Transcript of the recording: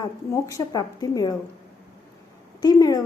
मोक्षप्राप्ती मिळव. ती मिळव.